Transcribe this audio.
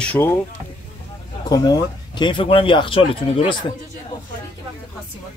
شو کمد که این فکر کنم یخچالتونه، درسته؟ اونجا جای بخاری که وقتی خواستیم.